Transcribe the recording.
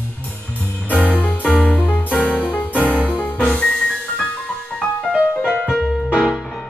(no speech)